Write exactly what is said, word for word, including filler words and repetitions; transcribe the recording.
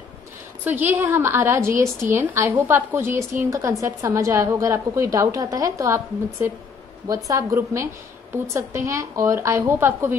सो, ये है हमारा G S T N. I hope आपको G S T N का कंसेप्ट समझ आया हो। अगर आपको कोई डाउट आता है तो आप मुझसे व्हाट्सएप ग्रुप में पूछ सकते हैं और I hope आपको।